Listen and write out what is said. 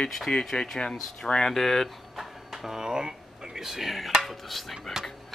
THHN stranded. Let me see, I gotta put this thing back.